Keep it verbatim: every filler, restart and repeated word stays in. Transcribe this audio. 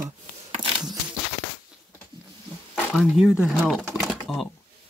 I'm here to help. Oh.